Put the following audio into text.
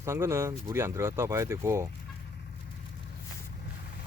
산 거는 물이 안 들어갔다 봐야 되고.